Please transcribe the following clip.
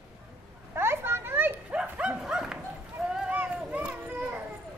Tới Swan ơi.